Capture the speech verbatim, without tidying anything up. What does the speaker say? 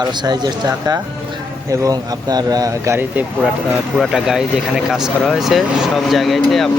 বারো সাইজের চাকা এবং আপনার গাড়িতে পুরাটা পুরাটা গাড়ি যেখানে কাজ করা হয়েছে সব জায়গাতে।